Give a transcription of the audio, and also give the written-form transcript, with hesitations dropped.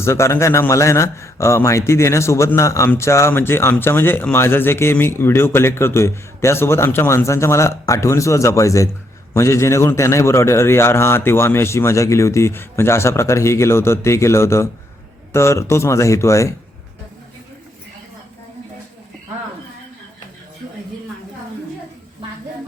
कारण काय ना, मला आहे ना माहिती देण्यासोबत ना आमच्या म्हणजे माझं जे काही मी व्हिडिओ कलेक्ट करतोय त्यासोबत आमच्या माणसांच्या मला आठवणीसुद्धा जपायच्या आहेत, म्हणजे जेणेकरून त्यांनाही बरं वाटेल, अरे यार हां तेव्हा आम्ही अशी मजा केली होती, म्हणजे अशा प्रकारे हे केलं होतं, ते केलं होतं. तर तोच माझा हेतू आहे.